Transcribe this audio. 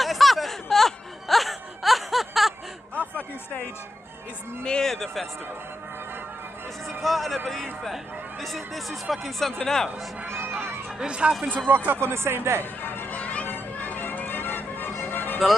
That's the festival. Our fucking stage is near the festival. This is a part of the Balloon Fair. This is fucking something else. They just happen to rock up on the same day. The